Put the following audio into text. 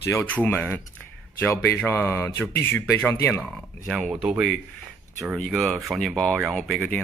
只要出门，只要背上，就必须背上电脑。你像我都会，就是一个双肩包，然后背个电。